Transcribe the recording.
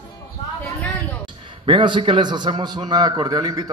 Fernando. Bien, así que les hacemos una cordial invitación.